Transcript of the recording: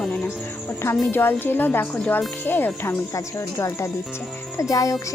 শোনে না। ওর ঠাম্মি জল ছিল, দেখো জল খেয়ে ওর ঠাম্মির কাছে ওর জলটা দিচ্ছে। তো যাই হোক।